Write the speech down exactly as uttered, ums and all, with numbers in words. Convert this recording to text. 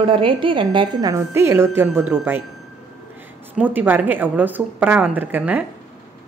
இதோட ரேட்டு ரெண்டாயிரத்தி நானூற்றி எழுபத்தி ஒன்பது ரூபாய். ஸ்மூத்தி பாருங்கள் எவ்வளோ சூப்பராக வந்திருக்குன்னு.